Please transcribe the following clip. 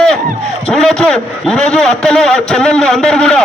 చూడొచ్చు, ఈరోజు అక్కలు చెల్లెళ్ళు అందరూ కూడా.